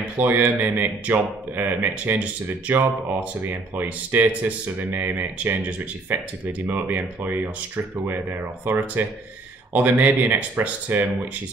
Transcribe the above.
Employer may make changes to the job or to the employee's status, so they may make changes which effectively demote the employee or strip away their authority. Or there may be an express term which is